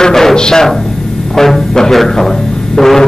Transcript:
Survey sound. Pardon? What hair color? The one.